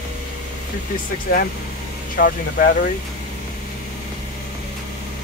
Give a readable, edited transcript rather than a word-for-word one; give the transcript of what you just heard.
56 amp charging the battery.